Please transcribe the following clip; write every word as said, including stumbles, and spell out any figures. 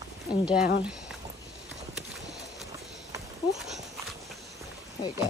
And down. Oof. Here we go.